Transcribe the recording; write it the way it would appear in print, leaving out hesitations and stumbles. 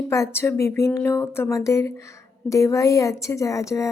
পাচ্ছ বিভিন্ন তোমাদের দেওয়াই আছে, যারা যারা।